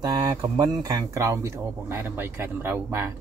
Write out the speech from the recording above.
តា comment ខាងក្រោមវីដេអូផងដែរដើម្បីកែតម្រូវបាទ។